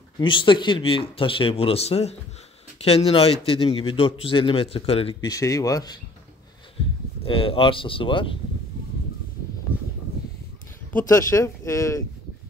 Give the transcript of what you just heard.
Müstakil bir taş ev burası. Kendine ait dediğim gibi 450 metrekarelik bir şeyi var. Arsası var. Bu taş ev.